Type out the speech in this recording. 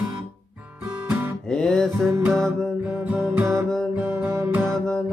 Yes, a lover, lover, lover, lover, lover.